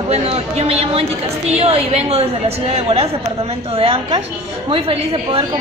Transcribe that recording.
Bueno, yo me llamo Angie Castillo y vengo desde la ciudad de Huaraz, departamento de Ancash. Muy feliz de poder